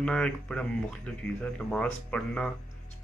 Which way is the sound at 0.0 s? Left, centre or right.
Centre.